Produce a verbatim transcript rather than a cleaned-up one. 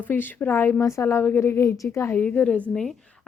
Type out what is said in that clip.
Fish fry मसाला वगैरे घ्यायची काही गरज नाही.